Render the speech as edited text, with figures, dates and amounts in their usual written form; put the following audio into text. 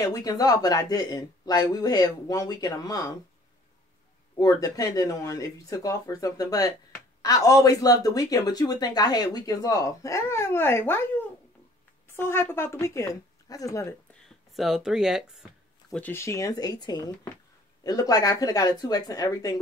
Weekends off, but I didn't. Like, we would have one weekend a month, or depending on if you took off or something. But I always loved the weekend, but you would think I had weekends off. Everybody like, why are you so hype about the weekend? I just love it. So 3X, which is Shein's 18. It looked like I could have got a 2X and everything.